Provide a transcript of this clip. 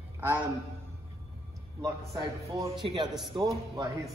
Like I say before, check out the store. Like here's